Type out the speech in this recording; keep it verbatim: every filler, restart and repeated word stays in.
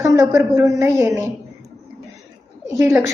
लवकर भरून न येणे ही लक्षणे.